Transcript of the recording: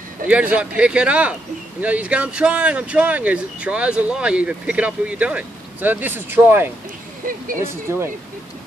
And Yoda's like, pick it up. You know, he's going, I'm trying, I'm trying. He goes, try is a lie. You either pick it up or you don't. So this is trying, and this is doing.